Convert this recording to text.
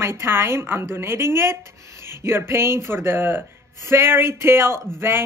My time, I'm donating it. You're paying for the fairy tale.